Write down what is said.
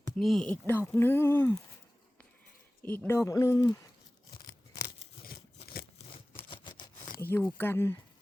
นี่อีกดอกหนึ่ง อีกดอกหนึ่ง อยู่กัน